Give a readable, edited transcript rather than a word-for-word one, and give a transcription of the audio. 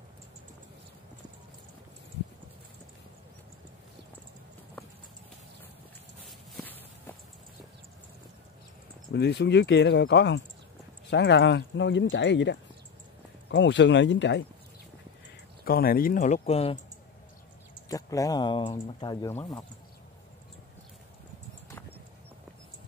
Mình đi xuống dưới kia nó coi có không. Sáng ra nó dính chảy gì đó. Có một xương này nó dính chảy. Con này nó dính hồi lúc chắc lẽ là mặt trời vừa mới mọc.